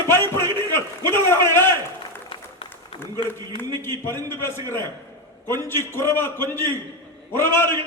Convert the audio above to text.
பயப்படுகிறீர்கள் முதல்வர் அவர்களே? உங்களுக்கு இன்னைக்கு பரிந்து பேசுகிற கொஞ்சி குறவா கொஞ்சி உறவாடுகின்ற.